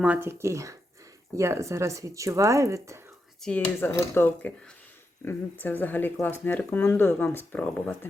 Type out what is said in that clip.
Який я зараз відчуваю від цієї заготовки. Це взагалі класно. Я рекомендую вам спробувати.